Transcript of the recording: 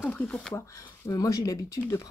Compris pourquoi. Moi, j'ai l'habitude de prendre.